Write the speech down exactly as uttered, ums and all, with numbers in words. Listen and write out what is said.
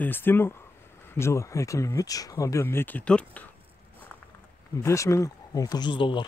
Эстима, жылы эки миң үч, объем эки төрт, беш миң алты жүз доллар.